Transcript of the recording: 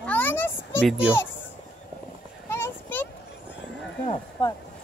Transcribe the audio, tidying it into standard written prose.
I wanna spit Video. This. Can I spit? Dapat.